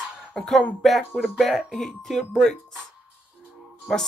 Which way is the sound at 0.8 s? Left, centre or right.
Centre.